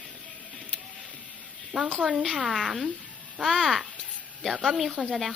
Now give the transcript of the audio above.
บางคนถามว่า เดี๋ยวก็มีคนแสดง